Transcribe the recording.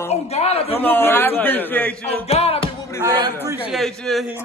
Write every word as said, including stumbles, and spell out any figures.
Oh God, I've been whooping Come on, I appreciate you. Oh God, I've been whooping his ass. I appreciate you.